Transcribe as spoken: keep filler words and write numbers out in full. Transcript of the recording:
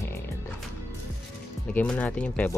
And lagay muna natin yung pebble.